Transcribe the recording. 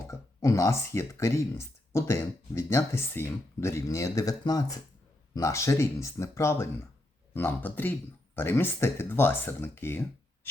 У нас є така рівність. 1 відняти 7 дорівнює 19. Наша рівність неправильна. Нам потрібно перемістити два сірники.